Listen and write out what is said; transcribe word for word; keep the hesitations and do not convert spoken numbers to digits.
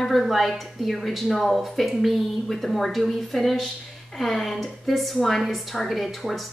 Never liked the original Fit Me with the more dewy finish, and this one is targeted towards